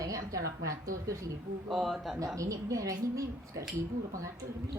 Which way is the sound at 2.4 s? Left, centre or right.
Right.